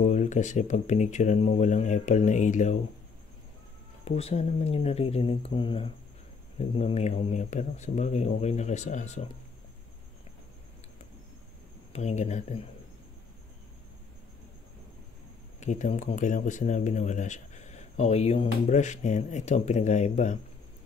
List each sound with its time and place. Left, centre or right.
0.0 s speech: left
4.0 s speech: left
11.9 s speech: left
15.6 s speech: left